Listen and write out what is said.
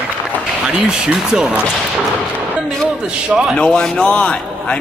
How do you shoot so high? In the middle of the shot. No, I'm not.